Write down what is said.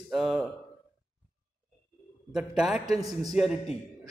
The tact and sincerity.